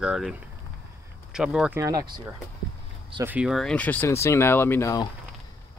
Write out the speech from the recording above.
Garden, which I'll be working on next year. So if you are interested in seeing that, let me know.